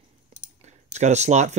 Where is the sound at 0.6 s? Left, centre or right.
Right.